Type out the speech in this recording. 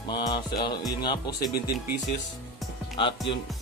Mga yun nga po, 17 pieces. At yun.